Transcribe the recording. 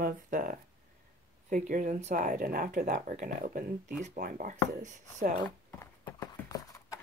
Of the figures inside, and after that we're going to open these blind boxes. So.